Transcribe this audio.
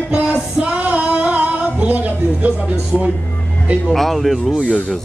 Passar. Glória a Deus. Deus abençoe. Em nome Aleluia, Jesus.